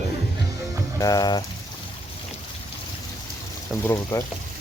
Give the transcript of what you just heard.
자, 한번 물어볼까요?